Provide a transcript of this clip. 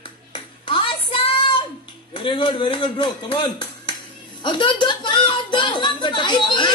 Awesome! Very good, very good bro, come on. వద్దు.